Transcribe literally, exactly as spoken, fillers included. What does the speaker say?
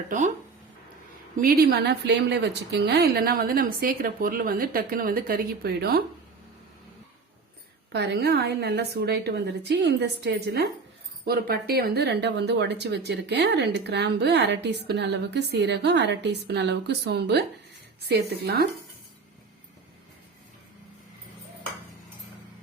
மீடியமான ஃப்ளேம்ல வச்சுக்கோங்க. இல்லைன்னா வந்து நம்ம சேர்க்கிற பொருள் வந்து டக்குன்னு வந்து கருகி போயிடும். பாருங்க, ஆயில் நல்லா சூடாயிட்டு வந்துருச்சு. இந்த ஸ்டேஜில் ஒரு பட்டையை வந்து ரெண்டா வந்து உடச்சி வச்சிருக்கேன். ரெண்டு கிராம்பு, அரை டீஸ்பூன் அளவுக்கு சீரகம், அரை டீஸ்பூன் அளவுக்கு சோம்பு சேர்த்துக்கலாம்.